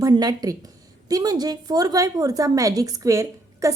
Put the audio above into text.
भन्नाट ट्रिक, ती म्हणजे 4x4चा मॅजिक स्क्वेअर.